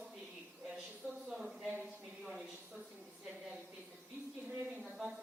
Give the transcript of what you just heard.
Рік 649 мільйонів 679 тисяч 200 гривень, на